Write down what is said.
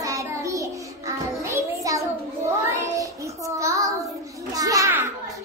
Be a little boy, it's called Jack.